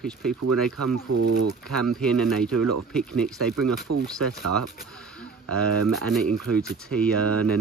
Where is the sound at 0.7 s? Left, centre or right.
Right.